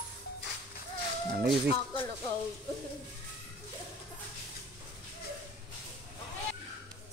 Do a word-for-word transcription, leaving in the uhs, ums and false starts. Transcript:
អានេះស៊ី អរគុណលោកគ្រូ។